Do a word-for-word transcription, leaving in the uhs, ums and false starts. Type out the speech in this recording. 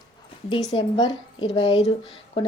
December ఇరవై ఐదు.